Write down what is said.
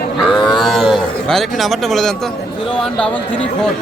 ভাইয়ের একটু নাম্বারটা বলে দেন তো। 01334।